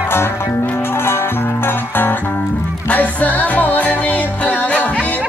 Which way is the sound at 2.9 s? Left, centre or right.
Left.